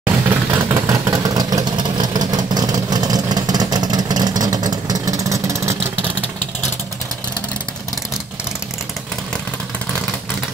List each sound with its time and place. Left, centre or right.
0.0 s vehicle: right
0.7 s vehicle: right